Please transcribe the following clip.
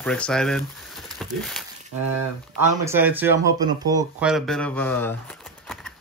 Super excited. And I'm excited too. I'm hoping to pull quite a bit of